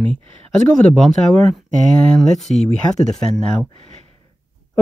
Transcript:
Let's go for the bomb tower, and let's see, we have to defend now.